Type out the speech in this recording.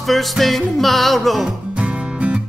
First thing tomorrow.